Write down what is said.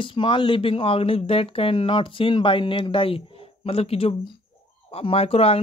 Small living organism that can not seen by naked eye, मतलब कि जो micro.